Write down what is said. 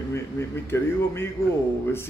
Mi querido amigo vecino.